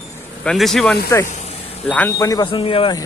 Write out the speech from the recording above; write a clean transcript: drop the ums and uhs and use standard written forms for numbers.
कंदिशी बनतंय. लहानपणीपासून मी.